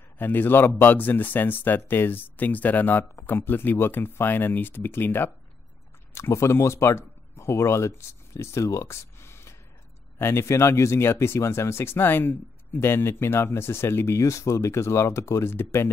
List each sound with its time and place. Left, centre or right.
0.2 s speech: left